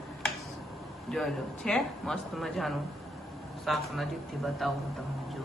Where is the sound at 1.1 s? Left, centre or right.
Centre.